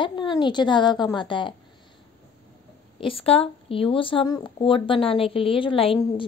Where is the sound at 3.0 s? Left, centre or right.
Left.